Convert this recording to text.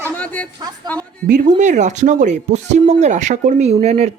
বীরভূমের রাজনগরে পশ্চিমবঙ্গের আশাকর্মী ইউনিয়নের